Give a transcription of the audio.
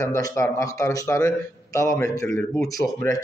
Vətəndaşların axtarışları davam etdirilir. Bu çox mürəkkəb.